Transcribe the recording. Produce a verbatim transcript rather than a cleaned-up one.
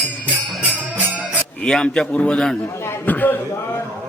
हे आमच्या पूर्वजांनी.